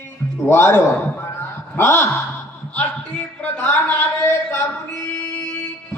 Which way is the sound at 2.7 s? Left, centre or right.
Left.